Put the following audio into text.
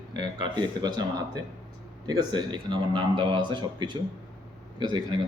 কার্ডটি দেখতে পাচ্ছেন আমার হাতে, ঠিক আছে? এখানে আমার নাম দেওয়া আছে সব কিছু, ঠিক আছে? এখানে।